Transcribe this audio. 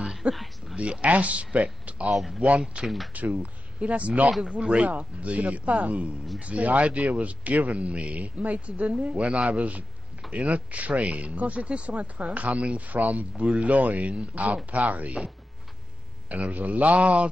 The aspect of wanting to Et l'aspect not de vouloir break the de ne pas mood, the idea was given me m'a été donné when I was in a train quand j'étais sur un train coming from Boulogne à Paris. And there was a large